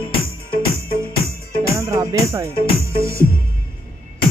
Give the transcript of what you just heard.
त्यानंतर हा बेस आहे.